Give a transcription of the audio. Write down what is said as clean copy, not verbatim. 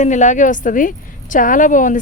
ఇలాగే వస్తుంది. చాలా బాగుంది.